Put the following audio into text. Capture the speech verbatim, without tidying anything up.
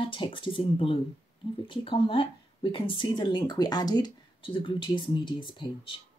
Our text is in blue. And if we click on that, we can see the link we added to the gluteus medius page.